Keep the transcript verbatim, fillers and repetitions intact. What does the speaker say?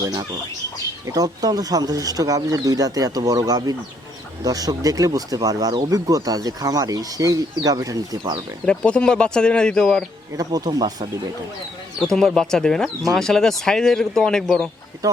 না কো। এটা অত্যন্ত শান্তশিষ্ট গাভী, যে দুই দাঁতে এত বড় গাভী দর্শক দেখলে বুঝতে পারবে, আর অভিজ্ঞতা যে খামারি সেই গাভীটা নিতে পারবে। এটা প্রথমবার বাচ্চা দেবে না দ্বিতীয়বার? এটা প্রথম বাচ্চা দিবে। এটা প্রথমবার বাচ্চা দেবে না? মাশাআল্লাহ, সাইজের তো অনেক বড়। এটা।